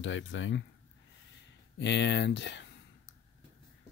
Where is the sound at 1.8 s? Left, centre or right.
Left.